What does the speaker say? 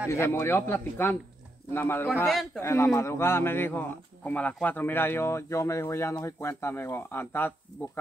Y se murió platicando. En la madrugada me dijo, como a las 4, mira, yo me dijo, ya no soy cuenta, me dijo, anda a buscar.